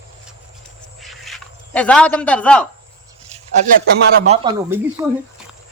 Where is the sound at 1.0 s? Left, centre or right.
Centre.